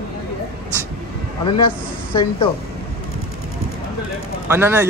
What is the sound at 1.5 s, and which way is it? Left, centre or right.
Speech, centre.